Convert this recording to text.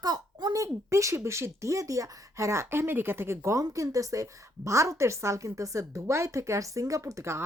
অনেক বেশি বেশি দিয়ে দিয়া হেরা আমেরিকা থেকে গম কিনতেছে, ভারতের চাল কিনতেছে, দুবাই থেকে আর সিঙ্গাপুর থেকে।